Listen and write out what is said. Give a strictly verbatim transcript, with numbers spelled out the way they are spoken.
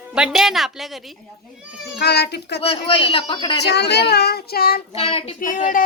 Birthday आहे ना आपल्या घरी. काळा टिपका. वहीला पकडा. चाल रे वा, चाल. पिवडे.